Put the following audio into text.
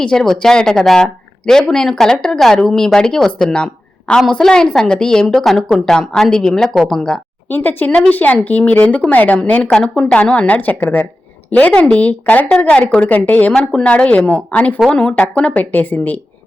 Teacher వచ్చాడట కదా, రేపు నేను కలెక్టర్ గారు మీ బడికి వస్తున్నాం, ఆ ముసలాయన సంగతి ఏమిటో కనుక్కుంటాం అంది విమల కోపంగా. ఇంత చిన్న విషయానికి మీరెందుకు మేడం, నేను కనుక్కుంటాను అన్నాడు చక్రధర్. లేదండి, కలెక్టర్ గారి కొడుకంటే ఏమనుకున్నాడో ఏమో అని ఫోను టక్కున పెట్టేసింది.